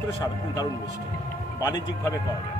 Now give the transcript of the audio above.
স্বাদ, দারুণ মিষ্টি, বাণিজ্যিকভাবে করা যায়।